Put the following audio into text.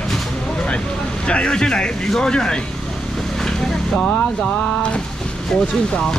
来，这又进来，你说进来。早安，早安，国庆早。